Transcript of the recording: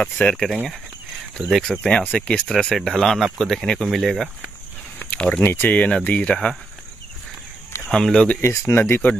Share करेंगे। तो देख सकते हैं यहाँ से किस तरह से ढलान आपको देखने को मिलेगा और नीचे ये नदी रहा। हम लोग इस नदी को।